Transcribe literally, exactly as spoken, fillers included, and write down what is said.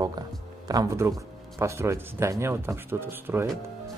Там вдруг построят здание, вот там что-то строят.